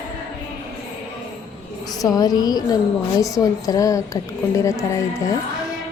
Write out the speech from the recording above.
ಸಾರಿ, ನನ್ನ ವಾಯ್ಸು ಒಂಥರ ಕಟ್ಕೊಂಡಿರೋ ಥರ ಇದೆ.